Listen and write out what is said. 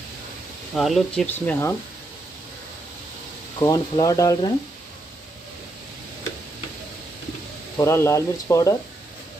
आलू चिप्स में हम कॉर्नफ्लावर डाल रहे हैं, थोड़ा लाल मिर्च पाउडर।